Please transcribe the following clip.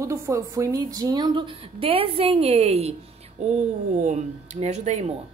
Tudo fui medindo, desenhei o... Me ajuda aí, amor.